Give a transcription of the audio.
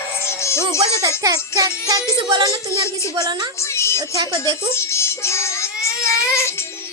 হুম, বসে থাক, থাক থাক থাক, কিছু বলো না তুমি, আর কিছু বলো না। ও থাকো, দেখুক।